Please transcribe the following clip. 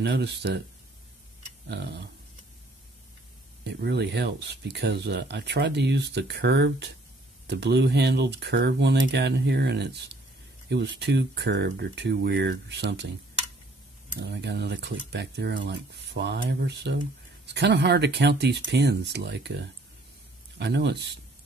Notice that it really helps because I tried to use the blue handled curved one I got in here, and it was too curved or too weird or something. I got another click back there on like 5 or so. It's kind of hard to count these pins. Like I know it's